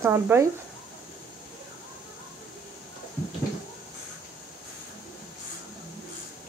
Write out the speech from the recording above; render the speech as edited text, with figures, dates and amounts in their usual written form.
تاع البيض.